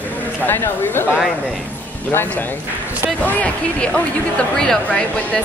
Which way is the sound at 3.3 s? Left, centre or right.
Left.